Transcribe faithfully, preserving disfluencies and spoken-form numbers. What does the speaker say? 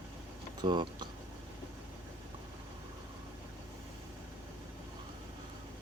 Так.